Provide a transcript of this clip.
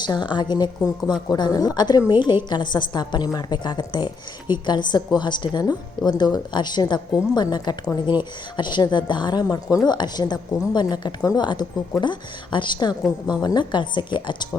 ಹಾಗೆಯೇ ಕುಂಕುಮ ಕೂಡ ನಾನು ಅದರ ಮೇಲೆ ಕಳಸ ಸ್ಥಾಪನೆ ಮಾಡಬೇಕಾಗತ್ತೆ. ಈ ಕಳಸಕ್ಕೂ ಅಷ್ಟೇ ನಾನು ಒಂದು ಅರಿಶಿಣದ ಕೊಂಬನ್ನು ಕಟ್ಕೊಂಡಿದ್ದೀನಿ. ಅರಿಶಿಣದ ದಾರ ಮಾಡಿಕೊಂಡು ಅರಿಶಿಣದ ಕೊಂಬನ್ನು ಕಟ್ಕೊಂಡು ಅದಕ್ಕೂ ಕೂಡ ಅರಿಶಿನ ಕುಂಕುಮವನ್ನು ಕಳಸಕ್ಕೆ ಹಚ್ಕೊಂಡು.